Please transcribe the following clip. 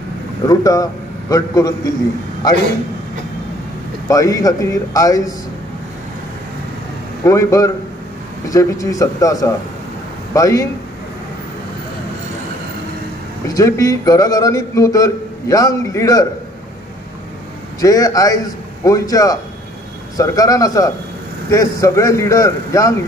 रुटां घट करून दिल्ली आनी भाई खातीर आयज गोंयभर बीजेपीची सत्ता आसा. भाईन बीजेपी घराघरांनीच न्हू तर यंग लिडर जे आयज गोंयच्या सरकारान आसात ते सगळे लिडर यंग.